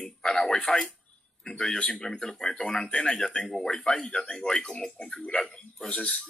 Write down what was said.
para Wi-Fi. Entonces yo simplemente lo conecto a una antena y ya tengo Wi-Fi y ya tengo ahí cómo configurarlo. Entonces